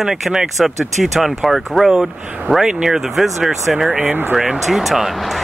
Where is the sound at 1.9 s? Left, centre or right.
Centre.